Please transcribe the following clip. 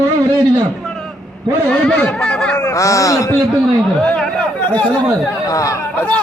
ஒரே அடிதான். போடு, ஒரு போடு. லெஃப்ட் லெஃப்ட்டுங்கிறாங்க. அது சொல்லக்கூடாது.